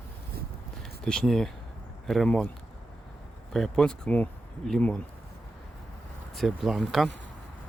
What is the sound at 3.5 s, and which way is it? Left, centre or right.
Speech, centre.